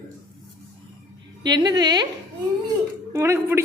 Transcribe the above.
என்னது உனக்கு?